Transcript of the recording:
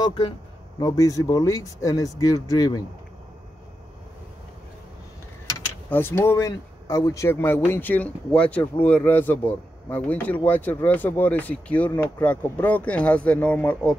Broken, no visible leaks, and it's gear driven. As moving, I will check my windshield washer fluid reservoir. My windshield washer reservoir is secure, no crack or broken, has the normal